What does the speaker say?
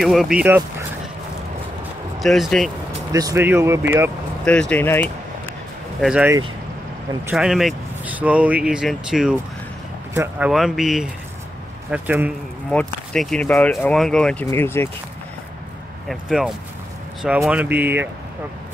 It will be up Thursday. This video will be up Thursday night, as I am trying to make slowly ease into, because I want to be, after more thinking about it, I want to go into music and film. So I want to be